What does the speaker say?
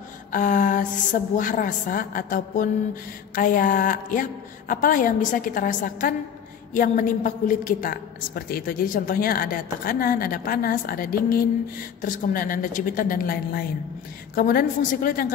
Sebuah rasa ataupun kayak ya apalah yang bisa kita rasakan yang menimpa kulit kita seperti itu. Jadi contohnya ada tekanan, ada panas, ada dingin, terus kemudian ada cubitan dan lain-lain. Kemudian fungsi kulit yang